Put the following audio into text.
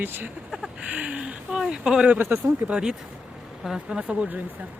Ой, поговорили про стосунки, про рід, насолоджуємося.